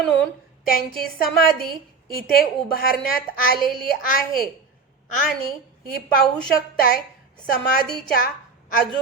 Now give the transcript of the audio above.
म्हणून त्यांची समाधी इथे उभारण्यात आलेली आहे. आणि ही पाहू शकताय समाधीच्या.